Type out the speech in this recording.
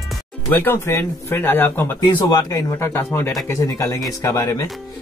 Welcome friend, आज आपको हम 300 वाट का inverter transformer data कैसे निकालेंगे इसका बारे में।